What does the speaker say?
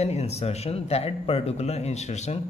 An insertion, that particular insertion.